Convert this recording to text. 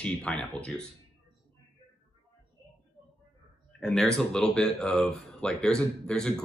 Pineapple juice. And there's a little bit of like, there's a